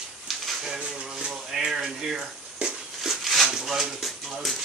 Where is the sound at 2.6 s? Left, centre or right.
Right.